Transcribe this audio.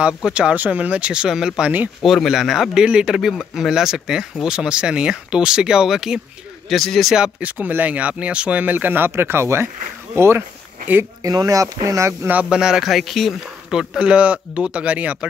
आपको 400 ml में 600 ml पानी और मिलाना है। आप 1.5 लीटर भी मिला सकते हैं, वो समस्या नहीं है। तो उससे क्या होगा कि जैसे जैसे आप इसको मिलाएंगे, आपने यहाँ 100 ml का नाप रखा हुआ है और एक इन्होंने आपने नाप बना रखा है कि टोटल 2 तगारी यहाँ पर।